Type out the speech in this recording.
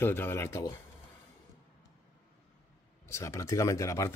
Detrás del altavoz. O sea, prácticamente la parte